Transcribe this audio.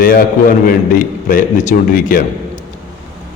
ഇരയാക്കുവാൻ വേണ്ടി പ്രയത്നിച്ചുകൊണ്ടിരിക്കുകയാണ്.